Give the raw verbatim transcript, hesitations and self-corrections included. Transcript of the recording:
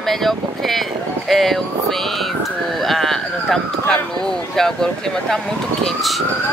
Melhor porque é, o vento, a, não tá muito calor, porque agora o clima tá muito quente.